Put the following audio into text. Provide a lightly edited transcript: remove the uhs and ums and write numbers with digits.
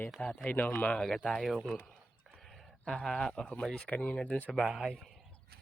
Tatay, no, maaga tayong umalis kanina dun sa bahay.